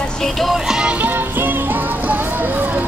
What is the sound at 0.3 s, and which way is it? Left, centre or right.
Music, centre.